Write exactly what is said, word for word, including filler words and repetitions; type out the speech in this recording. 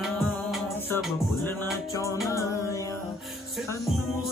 सब भुल्लना चाहुना।